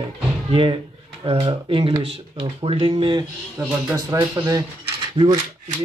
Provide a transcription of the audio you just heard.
ये English folding में ज़बरदस्त राइफल है व्यूअर्स। ये।